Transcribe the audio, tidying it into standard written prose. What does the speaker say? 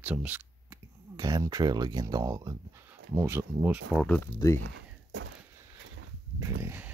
Some scan trail again, most part of the day.